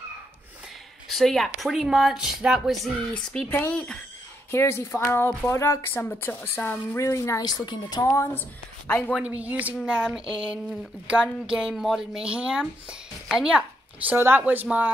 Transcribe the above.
So yeah, pretty much that was the Speedpaint. Here's the final product, some really nice looking batons. I'm going to be using them in Gun Game Modded Mayhem. And yeah, so that was my